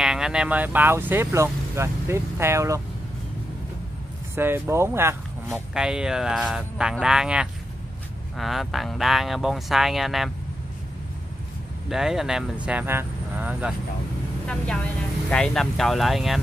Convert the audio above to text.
Ngàn anh em ơi, bao ship luôn. Rồi tiếp theo luôn C4 nha, một cây là tàn đa nha. Tàn đa nha, bonsai nha anh em. Để anh em mình xem ha. Rồi. Năm chòi nè. Cây năm chòi lại nha anh.